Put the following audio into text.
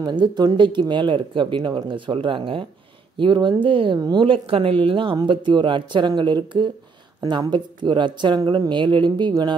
வந்து தொண்டைக்கு மேலே இருக்குது அப்படின்னு அவங்க சொல்கிறாங்க. இவர் வந்து மூலக்கணலில் தான் 51 அட்சரங்கள் இருக்குது. அந்த 51 அட்சரங்களும் மேலெழும்பி வீணா.